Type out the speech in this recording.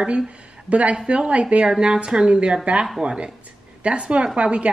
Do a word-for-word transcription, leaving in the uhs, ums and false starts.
But I feel like they are now turning their back on it. That's why we got.